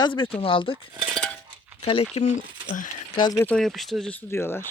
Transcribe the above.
Gaz beton aldık. Kalekim gaz beton yapıştırıcısı diyorlar.